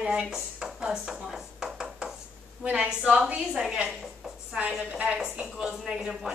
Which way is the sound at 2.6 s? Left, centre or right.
Centre.